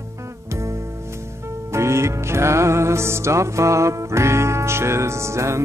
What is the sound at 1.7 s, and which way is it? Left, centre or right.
Music, right.